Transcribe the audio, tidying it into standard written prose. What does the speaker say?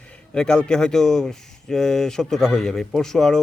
কালকে হয়তো 70টা হয়ে যাবে, পরশু আরও।